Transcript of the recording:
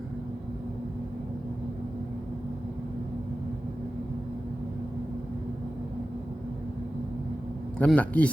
น้ำหนัก